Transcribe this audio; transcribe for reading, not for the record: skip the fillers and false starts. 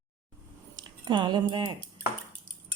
ค่ะเริ่มแรก